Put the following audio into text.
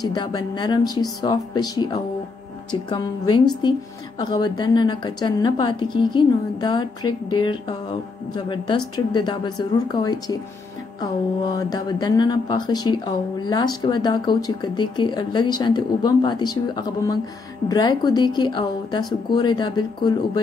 چې دا به نرم شي، soft به شي او چې کوم wings دي هغه به دننه نه کچه نه پاتې کیږي. نو دا trick ډیر زبردست trick دی، دا به ضرور کوئ چې او دا به دننه پاخه شي. او last کې به دا کوو چې که دې کې لږې شانتې اوبه هم پاتې شوي، هغه به موږ dry کو دې کې. او تاسو ګورئ دا بالکل اوبه.